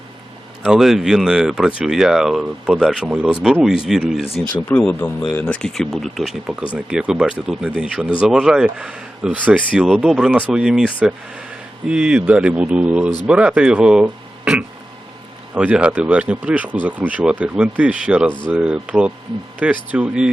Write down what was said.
Але він працює. Я в подальшому його зберу і звірю з іншим приладом, наскільки будуть точні показники. Як ви бачите, тут ніде нічого не заважає, все сіло добре на своє місце. І далі буду збирати його, одягати верхню кришку, закручувати гвинти, ще раз протестю і.